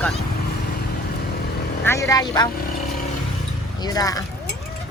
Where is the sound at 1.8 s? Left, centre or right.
Centre.